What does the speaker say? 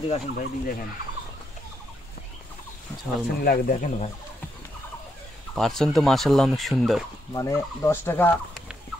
এদিকে আসেন ভাই, এদিকে দেখেন। লাগে দেখেন ভাই। পার্সন তো মাশাআল্লাহ অনেক সুন্দর। মানে 10 টাকা।